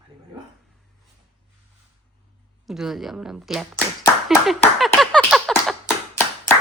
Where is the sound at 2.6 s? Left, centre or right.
Centre.